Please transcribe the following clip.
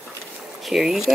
Here you go.